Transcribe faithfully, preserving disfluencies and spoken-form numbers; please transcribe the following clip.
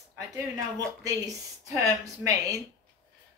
I do know what these terms mean.